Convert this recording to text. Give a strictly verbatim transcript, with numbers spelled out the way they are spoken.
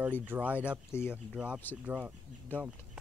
Already dried up the uh, drops it dropped, dumped.